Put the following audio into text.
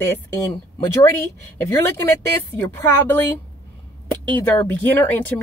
This in majority, if you're looking at this, you're probably either beginner, intermediate.